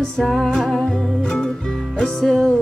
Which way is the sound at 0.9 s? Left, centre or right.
Centre.